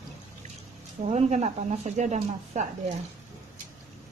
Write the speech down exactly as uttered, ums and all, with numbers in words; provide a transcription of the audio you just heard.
Sohun kena panas saja udah masak dia.